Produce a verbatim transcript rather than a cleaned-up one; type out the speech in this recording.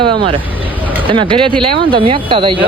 હવે અમારે તમે ઘરેથી લાવ્યો ને તો મેકતા થઈ ગયો.